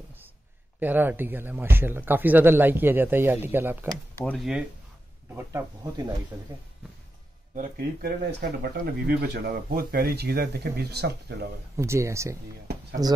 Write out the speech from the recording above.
प्यारा आर्टिकल है माशाल्लाह, काफ़ी ज़्यादा लाइक किया जाता है ये आर्टिकल आपका। और ये दुपट्टा बहुत ही नाइस है, देखें जरा करीब करें ना, इसका दुपट्टा ना बीबी पे चला हुआ है, बहुत प्यारी चीज़ है, देखें बीच सब चला हुआ है। जी ऐसे।